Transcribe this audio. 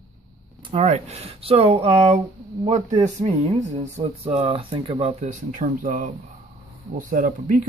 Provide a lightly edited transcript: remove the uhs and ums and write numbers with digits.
All right, so what this means is, let's think about this in terms of, we'll set up a beaker.